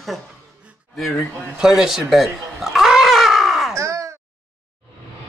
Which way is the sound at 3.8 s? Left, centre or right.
Right.